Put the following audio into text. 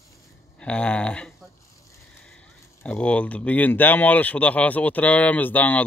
Ha. Bo'ldi. Bugun dam olish, xudo xohlasa o'tiraveramiz dang'a.